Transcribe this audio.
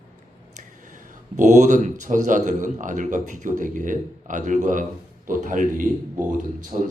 모든 천사들은 아들과 비교되게 아들과 또 달리 모든